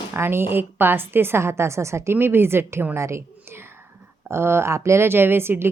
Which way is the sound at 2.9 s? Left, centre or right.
Right.